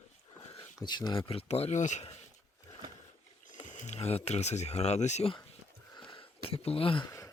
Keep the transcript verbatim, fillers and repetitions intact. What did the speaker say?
Починає підпалювати. За тридцять градусів тепла.